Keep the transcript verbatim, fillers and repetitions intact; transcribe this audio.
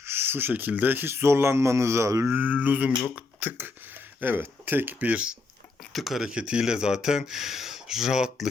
Şu şekilde hiç zorlanmanıza lüzum yok. Tık. Evet, tek bir tık hareketiyle zaten rahatlıkla.